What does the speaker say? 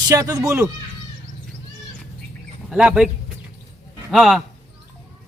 જ બોલું. અલા ભાઈ, હા.